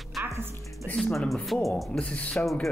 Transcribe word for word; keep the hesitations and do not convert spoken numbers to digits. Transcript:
I can. This is my number four. This is so good.